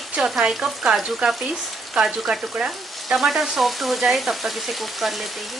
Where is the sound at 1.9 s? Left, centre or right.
Centre.